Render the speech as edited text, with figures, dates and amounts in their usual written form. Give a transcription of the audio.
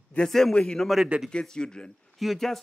The same way he normally dedicates children, he will just